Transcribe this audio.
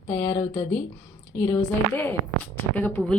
తయారవుతుంది. ఈరోజైతే చక్కగా పువ్వులు.